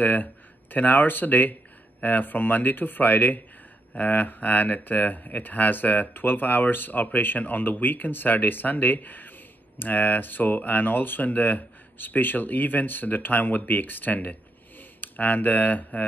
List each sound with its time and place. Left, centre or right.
0.0 s speech: left